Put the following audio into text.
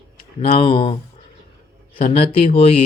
ನಾವು ಸನ್ನತಿ ಹೋಗಿ.